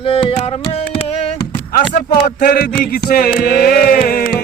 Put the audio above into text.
আর মেয়ে আছে পথের দিক চেয়ে।